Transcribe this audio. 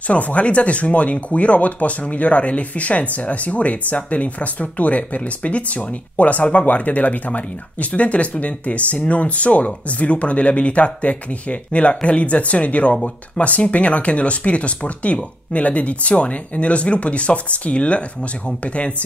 Sono focalizzate sui modi in cui i robot possono migliorare l'efficienza e la sicurezza delle infrastrutture per le spedizioni o la salvaguardia della vita marina. Gli studenti e le studentesse non solo sviluppano delle abilità tecniche nella realizzazione di robot, ma si impegnano anche nello spirito sportivo, nella dedizione e nello sviluppo di soft skill, le famose competenze.